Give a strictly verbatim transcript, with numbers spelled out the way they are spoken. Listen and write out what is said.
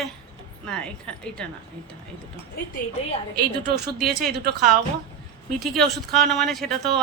না, এটা না, এটা, এই দুটো, এই দুটো ওষুধ দিয়েছে, এই দুটো খাওয়াবো। মিঠিকে ওষুধ খাওয়ানো মানে সেটা তো।